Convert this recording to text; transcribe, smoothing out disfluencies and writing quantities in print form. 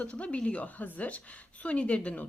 Satılabiliyor hazır. Suni deriden.